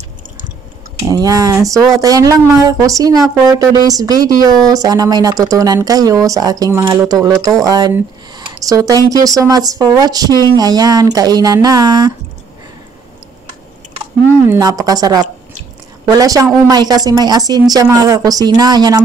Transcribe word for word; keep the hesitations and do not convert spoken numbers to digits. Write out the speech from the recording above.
Ayan. So, at ayan lang mga kusina for today's video. Sana may natutunan kayo sa aking mga luto-lutuan. So, thank you so much for watching. Ayan, kainan na. Hmm, napakasarap. Wala siyang umay kasi may asin siya mga kakusina. Yan ang